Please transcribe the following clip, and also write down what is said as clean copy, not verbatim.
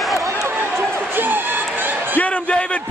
Get him, David.